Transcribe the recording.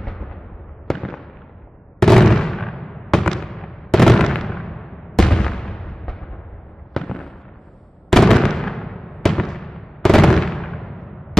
(no speech)